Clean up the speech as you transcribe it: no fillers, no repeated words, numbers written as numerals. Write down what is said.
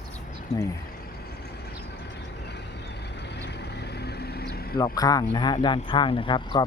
นี่ รอบข้างนะฮะด้านข้างนะครับก็